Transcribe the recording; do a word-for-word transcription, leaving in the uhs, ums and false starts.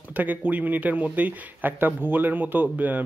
থেকে কুড়ি মিনিটের মধ্যেই একটা ভূগোলের মতো।